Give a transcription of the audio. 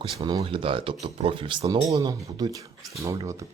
Ось воно виглядає. Тобто профіль встановлено, будуть встановлювати.